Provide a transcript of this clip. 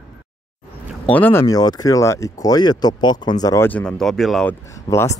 Ona nam je otkrila i koji je to poklon za rođendan dobila od vlasnika.